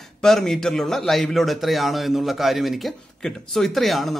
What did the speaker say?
Per മീറ്ററിലുള്ള live load എത്രയാണ് എന്നുള്ള കാര്യം എനിക്ക് കിട്ടും. സോ ഇത്രയാണ്.